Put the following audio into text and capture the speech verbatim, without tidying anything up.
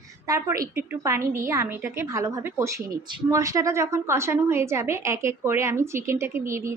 তারপর একটু একটু পানি দিয়ে আমি এটাকে ভালোভাবে কষিয়ে নিচ্ছি। মশলাটা যখন কষানো হয়ে যাবে, এক এক করে আমি চিকেনটাকে দিয়ে দিই।